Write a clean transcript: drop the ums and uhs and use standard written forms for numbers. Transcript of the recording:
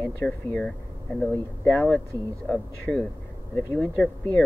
Interfere and the lethalities of truth, that if you interfere